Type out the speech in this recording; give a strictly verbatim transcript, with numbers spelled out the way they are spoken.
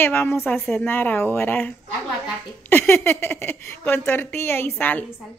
¿Qué vamos a cenar ahora? Aguacate. Con tortilla y sal. Y sal.